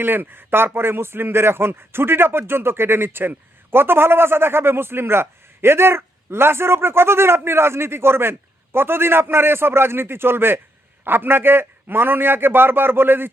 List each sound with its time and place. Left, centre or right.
0.0 s speech: right